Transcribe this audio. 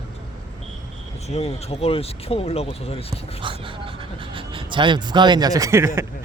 준영이는 저걸 시켜놓으려고 저 자리 시킨 거였어. 쟤 아니면 누가 하겠냐 저기를.